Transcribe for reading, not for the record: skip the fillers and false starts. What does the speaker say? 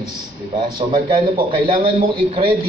Diba? So magkano po? Kailangan mong i-credit.